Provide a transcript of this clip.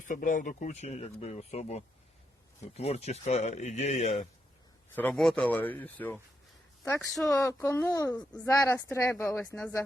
Собрав до кучі, якби особо творческа ідея сработала, і все. Так що кому зараз треба ось на.